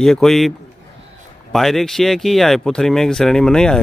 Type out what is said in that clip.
ये कोई पायरेक्सिया की या हाइपोथर्मिया की श्रेणी में नहीं आएगा।